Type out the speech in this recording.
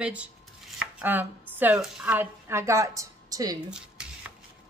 So I got two.